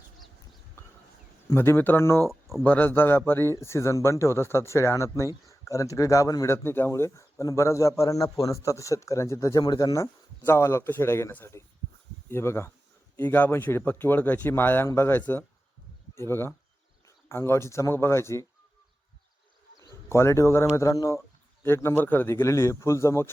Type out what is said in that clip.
मध्ये मित्रांनो, बऱ्याचदा व्यापारी सीझन बंद ठेवत असतात, शेळ्या आणत नाही, कारण तिकडे गाभण मिळत नाही त्यामुळे. पण बऱ्याच व्यापाऱ्यांना फोन असतात शेतकऱ्यांचे, त्याच्यामुळे त्यांना जावं लागतं शेळ्या घेण्यासाठी. हे बघा, ही गाभण शेळी पक्की ओळखायची, मायांग बघायचं. हे बघा, अंगावरची चमक बघायची. क्वालिटी वगैरे मित्रांनो एक नंबर खरेदी केलेली आहे, फुल चमक.